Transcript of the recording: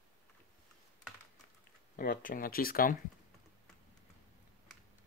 Zobaczcie, naciskam.